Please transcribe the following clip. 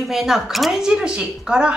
名な貝印から。